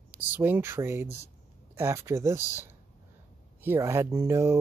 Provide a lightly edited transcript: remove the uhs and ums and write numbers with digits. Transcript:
Swing trades after this here. I had no